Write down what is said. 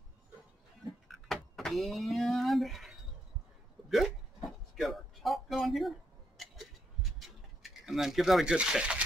And good. Let's get our top going here. And then give that a good shake.